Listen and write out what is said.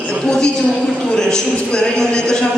По відділу культури Шумської районної державної.